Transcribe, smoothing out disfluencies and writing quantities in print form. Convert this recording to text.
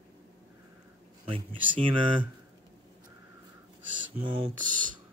Mike Mussina, Smoltz.